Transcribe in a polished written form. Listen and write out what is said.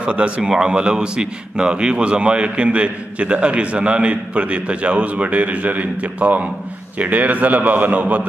داسې معامله وسي، نو هغې خو زما یقین دی چې د هغې زنانې پر دې تجاوز به ډېر ژر انتقام، چې ډېر ځله به هغه نوبت.